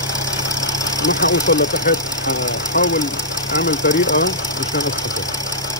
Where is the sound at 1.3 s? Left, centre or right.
Left.